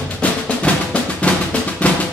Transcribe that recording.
(no speech)